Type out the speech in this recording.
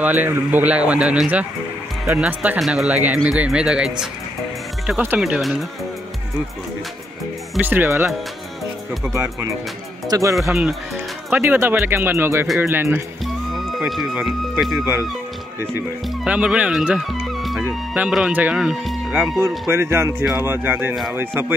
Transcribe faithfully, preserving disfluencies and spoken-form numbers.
बाबाले भोक लागेको भन्दै हुनुहुन्छ र नास्ता खानको लागि हामी गयौँ है त गाइज। मिठो कस्तो मिठो भन्नु त? दुधको बिस बिस रुपियाँ होला। चोकोबार पनि छ। चोकोबार खानु। कतिको तपाईँले काम गर्नुभएको यो लाइनमा? पैँतिस पैँतिस वर्ष बेसी भयो। रामपुर पनि आउनुहुन्छ? हजुर। रामपुर आउनुहुन्छ क्या? रामपुर पहिले जान्थ्यो, अब जाँदैन। अब सबै।